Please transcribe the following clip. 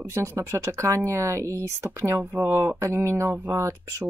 Wziąć na przeczekanie i stopniowo eliminować przy